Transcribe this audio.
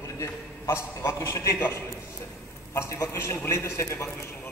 করি যে ফার্স্ট এভাকুয়েশনটাই তো আসলে ফার্স্ট এভাকুয়েশন হলেই তো সেফ এভাকুয়েশন।